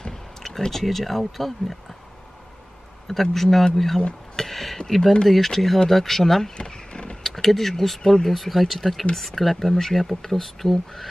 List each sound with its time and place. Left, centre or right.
0.0 s speech: centre
3.1 s speech: centre
6.5 s a sound: left
7.2 s speech: centre